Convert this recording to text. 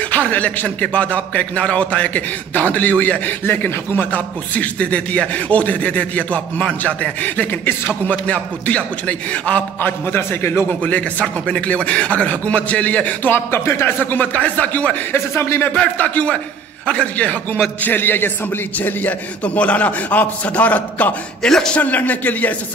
हर election के बाद आपका एक नारा होता है कि धांधली हुई है, लेकिन हुकूमत आपको सीट दे देती है, ओहदे दे देती है, तो आप मान जाते हैं। लेकिन इस हुकूमत ने आपको दिया कुछ नहीं। आप आज मदरसे के लोगों को लेकर सड़कों पर निकले हुए हैं। अगर हुकूमत जेली है तो आपका बेटा इस हुकूमत का हिस्सा क्यों है? इस असम्बली में बैठता क्यों है? अगर ये हुकूमत जेली है, ये असम्बली जेली है, तो मौलाना आप सदारत का इलेक्शन लड़ने के लिए इस।